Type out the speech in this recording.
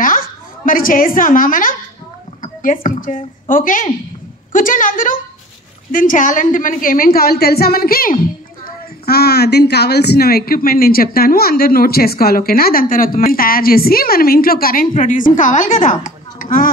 మరి చేద్దామా మనం? Yes teacher. Okay, కూర్చోండి అందరూ. దీన్ని చేయాలంటే మనకి ఏమేం కావాలి తెలుసా మనకి? దీనికి కావాల్సిన ఎక్విప్మెంట్ నేను చెప్తాను, అందరు నోట్ చేసుకోవాలి, ఓకేనా? దాని తర్వాత మనం తయారు చేసి మనం ఇంట్లో కరెంట్ ప్రొడ్యూసింగ్ కావాలి కదా.